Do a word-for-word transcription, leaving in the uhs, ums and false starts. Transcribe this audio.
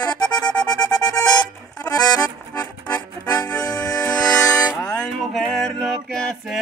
Ay, mujer, lo que hace.